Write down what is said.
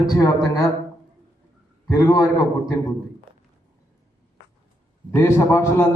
ప్రపంచవ్యాప్తంగా తెలుగువారికి ఒక గుర్తింపు ఉంది. దేశ భాషలందు.